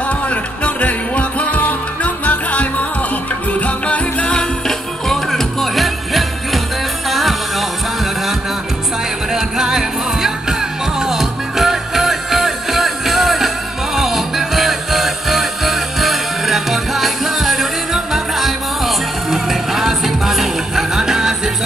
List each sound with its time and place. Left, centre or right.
0.3 s music: left
4.4 s music: centre
9.3 s music: centre